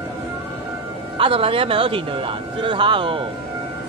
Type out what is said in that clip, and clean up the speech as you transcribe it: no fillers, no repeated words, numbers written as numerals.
啊，怎么来没有停的啦？这是他哦。